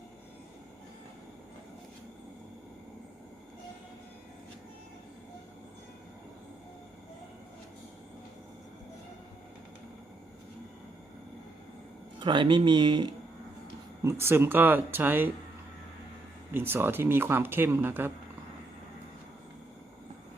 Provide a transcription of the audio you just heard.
ใครไม่มี หมึกซึมก็ใช้ ดินสอที่มีความเข้มนะครับ